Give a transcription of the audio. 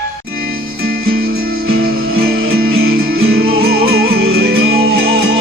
(no speech)